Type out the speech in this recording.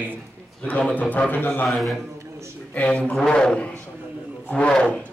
To come into perfect alignment and grow, grow.